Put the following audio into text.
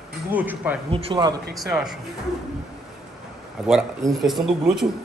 E glúteo, pai? Glúteo lado, o que que você acha? Agora, em questão do glúteo,